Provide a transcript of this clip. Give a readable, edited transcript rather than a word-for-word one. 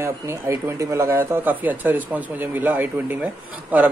अपनी i20 में लगाया था और काफ़ी अच्छा रिस्पॉन्स मुझे मिला i20 में। और।